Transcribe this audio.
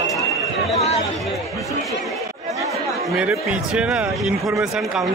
मेरे पीछे ना इंफॉर्मेशन काउंटर।